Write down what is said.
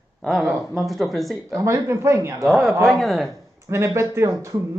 Ja, men man förstår principen. Har man gjort en poäng eller? Ja, poängen är. Den är bättre i de tunga.